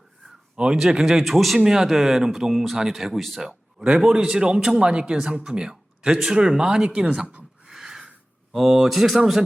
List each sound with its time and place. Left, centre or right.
0.5 s speech: centre
3.4 s speech: centre
7.7 s a sound: centre
8.5 s speech: centre